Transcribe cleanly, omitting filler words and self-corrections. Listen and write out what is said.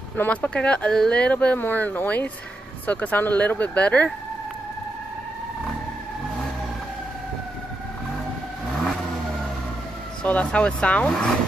Nomás para que haga a little bit more noise, so it could sound a little bit better. So that's how it sounds.